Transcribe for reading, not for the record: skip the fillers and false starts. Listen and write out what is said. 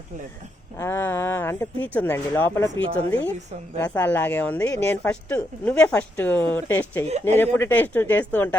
అంటే పీచు ఉందండి, లోపల పీచు ఉంది, రసాలాగే ఉంది. నేను ఫస్ట్, నువ్వే ఫస్ట్ టేస్ట్ చెయ్యి. నేను ఎప్పుడు టేస్ట్ చేస్తూ ఉంటాను.